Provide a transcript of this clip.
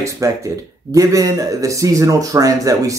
Expected, given the seasonal trends that we